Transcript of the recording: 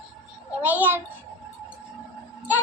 এবারে।